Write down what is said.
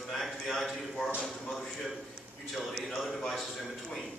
Back to the IT department, the mothership utility, and other devices in between.